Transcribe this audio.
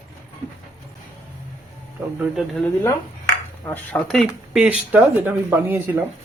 টক দইটা ঢেলে দিলাম, আর সাথেই পেস্টটা যেটা আমি বানিয়েছিলাম।